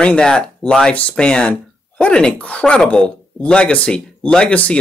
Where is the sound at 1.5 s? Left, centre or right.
Left.